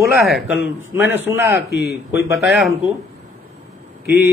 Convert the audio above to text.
बोला है, कल मैंने सुना कि कोई बताया हमको कि।